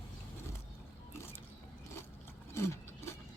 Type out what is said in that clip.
(no speech)